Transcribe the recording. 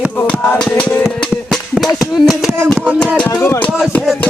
পারে। যে শুনবে মনের দুঃখ সে।